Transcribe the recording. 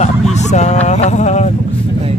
Pisan.